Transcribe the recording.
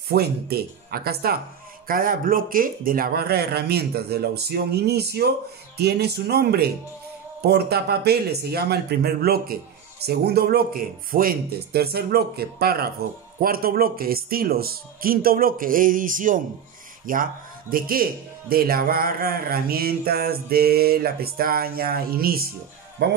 Fuente. Acá está. Cada bloque de la barra de herramientas de la opción inicio tiene su nombre. Portapapeles se llama el primer bloque. Segundo bloque, fuentes. Tercer bloque, párrafo. Cuarto bloque, estilos. Quinto bloque, edición. ¿Ya? ¿De qué? De la barra de herramientas de la pestaña inicio. Vamos.